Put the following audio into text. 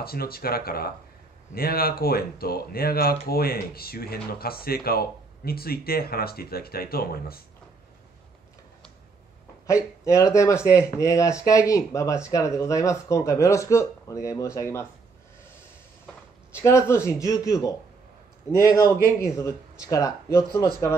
街の力から寝屋川公園と寝屋川公園駅周辺の活性化をについて話していただきたいと思います。はい、改めまして寝屋川市会議員馬場力でございます。今回もよろしくお願い申し上げます。力通信19号、寝屋川を元気にする力、4つの力。